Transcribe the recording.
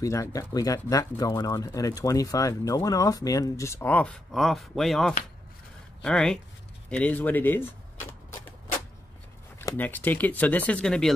We got that going on. And a 25. No one off, man. Just off, off, way off. All right. It is what it is. Next ticket. So this is going to be a